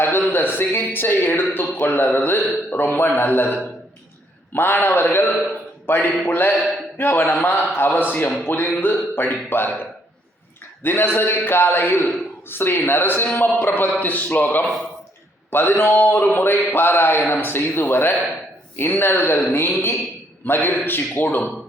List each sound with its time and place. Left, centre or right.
0.0 s a sound: left
1.7 s a man's voice: left
5.5 s a sound: left
6.2 s a man's voice: left
10.8 s a man's voice: left
15.4 s a man's voice: left